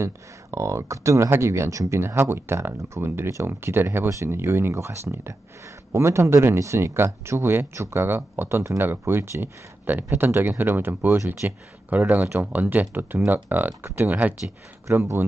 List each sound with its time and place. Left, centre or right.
0.0 s speech: right
2.0 s speech: right
14.9 s speech: right